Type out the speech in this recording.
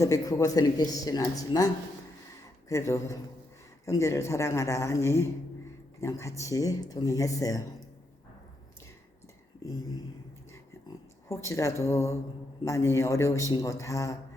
어차피 그곳에는 계시지는 않지만 그래도 형제를 사랑하라 하니 그냥 같이 동행했어요. 혹시라도 많이 어려우신 거 다.